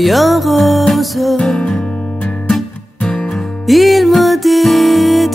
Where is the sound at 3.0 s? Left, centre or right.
Centre.